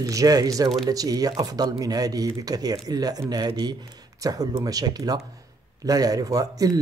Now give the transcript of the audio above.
الجاهزة والتي هي أفضل من هذه بكثير، إلا أن هذه تحل مشاكل لا يعرفها إلا.